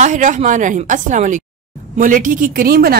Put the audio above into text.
अस्सलाम वालेकुम। मुलेठी की क्रीम बना।